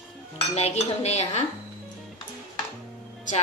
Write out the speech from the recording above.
Maggi हमने यहाँ 4